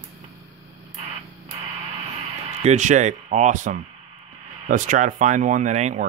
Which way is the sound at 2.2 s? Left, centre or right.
Right.